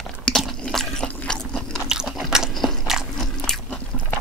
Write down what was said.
(no speech)